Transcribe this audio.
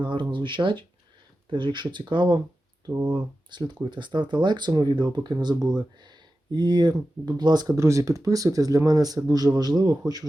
Гарно звучать. Теж, якщо цікаво, то слідкуйте. Ставте лайк цьому відео, поки не забули. І, будь ласка, друзі, підписуйтесь. Для мене це дуже важливо. Хочу.